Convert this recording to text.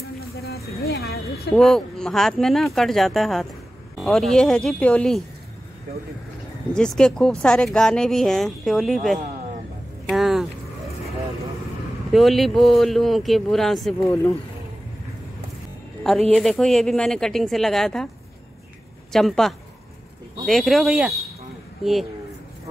वो हाथ में ना कट जाता है हाथ। और ये है जी प्योली, जिसके खूब सारे गाने भी हैं प्योली पे। हाँ, प्योली बोलूं कि बुरा से बोलूं। और ये देखो, ये भी मैंने कटिंग से लगाया था, चंपा। देख रहे हो भैया ये।